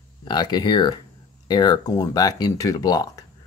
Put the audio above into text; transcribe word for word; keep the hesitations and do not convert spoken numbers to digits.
I can hear air going back into the block.